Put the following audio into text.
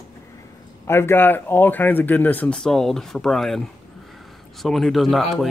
I've got all kinds of goodness installed for Brian, someone who does not play.